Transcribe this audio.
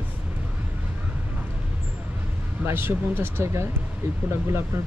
2250 টাকায় এই প্রোডাক্টগুলো আপনার।